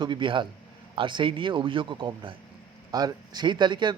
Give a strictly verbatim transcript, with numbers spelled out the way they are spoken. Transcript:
ছবি বেহাল, আর সেই নিয়ে অভিযোগও কম নয়। আর সেই তালিকায়।